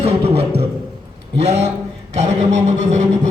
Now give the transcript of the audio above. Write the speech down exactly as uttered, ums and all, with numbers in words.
कौतुक वाटतं. या कार्यक्रमामध्ये जरी मी.